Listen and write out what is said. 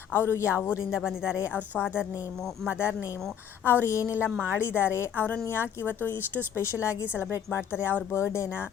ಅವರು ಯಾವ ಊರಿಂದ ಬಂದಿದ್ದಾರೆ, ಅವ್ರ father name, mother name, ಅವ್ರು ಏನೆಲ್ಲ ಮಾಡಿದ್ದಾರೆ, ಅವರನ್ನು ಯಾಕೆ ಇವತ್ತು ಇಷ್ಟು ಸ್ಪೆಷಲಾಗಿ ಸೆಲೆಬ್ರೇಟ್ ಮಾಡ್ತಾರೆ ಅವ್ರ ಬರ್ಡೇನ.